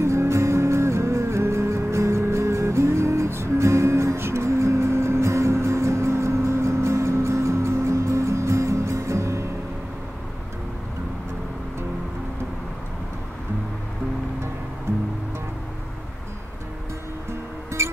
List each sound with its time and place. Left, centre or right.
0.0 s music: right
17.8 s music: right